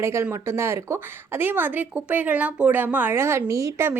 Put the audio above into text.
கடைகள் மட்டும்தான் இருக்கும். அதே மாதிரி குப்பைகள்லாம் போடாமல் அழகாக நீட்டாக.